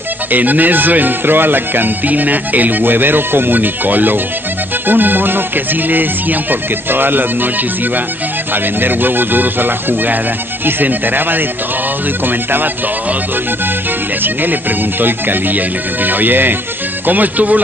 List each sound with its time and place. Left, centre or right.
0.3 s speech: right
8.8 s speech: right
14.2 s speech: right